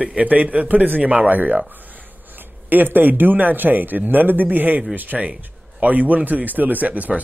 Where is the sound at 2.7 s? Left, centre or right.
Right.